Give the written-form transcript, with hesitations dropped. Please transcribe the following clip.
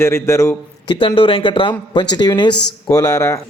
ಹಾಜರಿದ್ದರು. Kittandur Venkatram, Punch TV news, Kolar.